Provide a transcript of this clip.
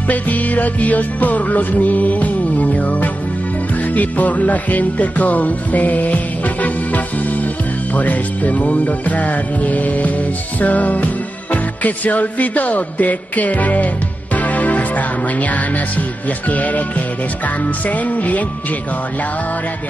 Pedir a Dios por los niños y por la gente con fe, por este mundo travieso que se olvidó de querer. Hasta mañana, si Dios quiere, que descansen bien. Llegó la hora de